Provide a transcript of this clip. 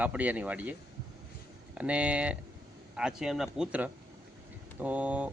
કાપડિયાની વાડીએ અને આ છે એમના પુત્ર. તો.